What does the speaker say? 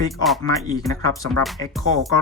Fig ออกมาอีกนะครับสำหรับ Echo ก็